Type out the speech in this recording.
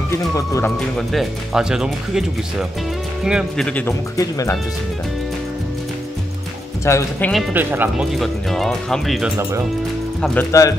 남기는 것도 남기는 건데, 제가 너무 크게 주고 있어요. 팽림프도 이렇게 너무 크게 주면 안 좋습니다. 자, 요새 팽림프를 잘 안 먹이거든요. 감을 잃었나봐요. 한 몇 달.